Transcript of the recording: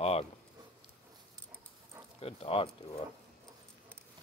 Dog. Good dog, Dua.